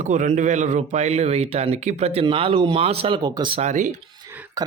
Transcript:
2000 రూపాయలు వేయటానికి ప్రతి 4 మాసాలకు ఒకసారి.